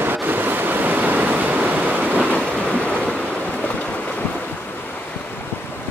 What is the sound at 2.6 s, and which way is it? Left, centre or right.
Waves, centre.